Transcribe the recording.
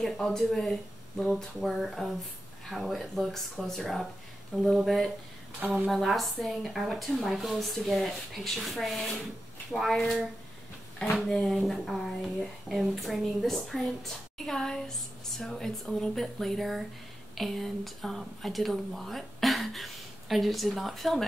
I'll do a little tour of how it looks closer up a little bit. My last thing, I went to Michael's to get picture frame wire, and then I am framing this print. Hey guys, so it's a little bit later, and I did a lot. I just did not film it.